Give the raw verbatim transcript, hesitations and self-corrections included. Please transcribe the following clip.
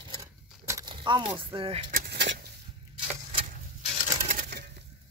Almost there.